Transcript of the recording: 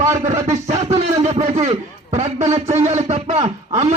Park రద్దు చేస్తున్నానని చెప్పేసి ప్రకటన చెయ్యాలి తప్ప అమ్మ.